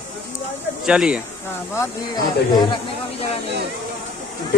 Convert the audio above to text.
चलिए। हाँ, बहुत भीड़ है, पैर रखने का भी जगह नहीं है।